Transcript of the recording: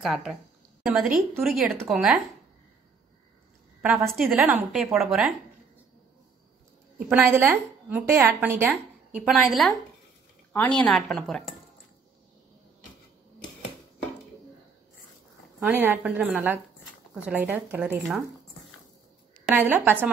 காட்டுறேன். இந்த மாதிரி துருகி எடுத்துக்கோங்க. இப்போ நான் ஃபஸ்ட்டு இதில் நான் முட்டையை போட போகிறேன். இப்போ நான் இதில் முட்டையை ஆட் பண்ணிட்டேன். இப்போ நான் இதில் ஆனியன் ஆட் பண்ண போகிறேன். ஆனியன் ஆட் பண்ணிட்டு நம்ம நல்லா கொஞ்சம் லைட்டாக கிளறிடலாம். நான் இதில் பச்சை